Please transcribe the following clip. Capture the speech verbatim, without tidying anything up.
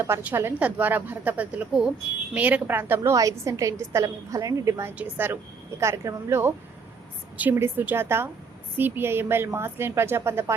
పరచాలని, తద్వారా భారత ప్రజలకు మేరకు ప్రాంతంలో ఐదు సెంట్ల ఇంటి స్థలం ఇవ్వాలని డిమాండ్ చేశారు. ఈ కార్యక్రమంలో చిమిడి సుజాత, సిపిఐఎంఎల్ మాస్లైన్ ప్రజాపంథా.